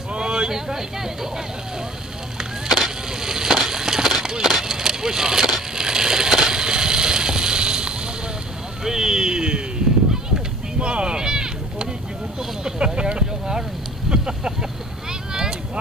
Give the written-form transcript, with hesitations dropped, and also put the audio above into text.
はい。こに自分とこのトライアル場があるんだ。